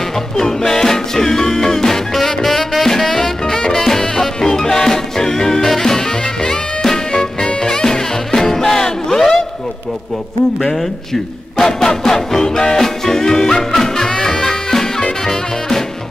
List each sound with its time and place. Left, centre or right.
0.4 s music: centre
11.5 s music: centre